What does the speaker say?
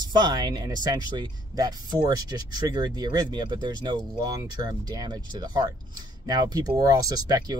Fine, and essentially that force just triggered the arrhythmia, but there's no long-term damage to the heart. Now, people were also speculating.